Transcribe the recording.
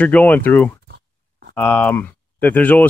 You're going through, that there's always